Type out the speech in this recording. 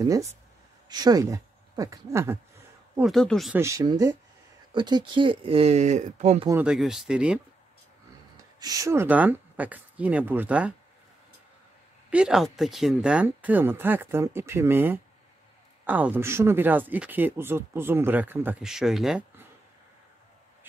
Şöyle bakın. Aha. Burada dursun şimdi. Öteki pomponu da göstereyim. Şuradan bakın yine burada bir alttakinden tığımı taktım, ipimi aldım. Şunu biraz ilki uzun, uzun bırakın. Bakın şöyle.